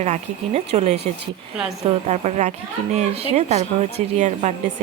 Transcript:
রাখি কিনে চলে এসেছি। তো তারপর রাখি কিনে এসে তারপর হচ্ছে রিয়ার বার্থডে।